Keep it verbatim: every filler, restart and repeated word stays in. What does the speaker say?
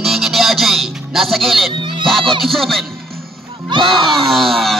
Hinihingi ni R J. Nasa gilid. Bagot is open. Bang!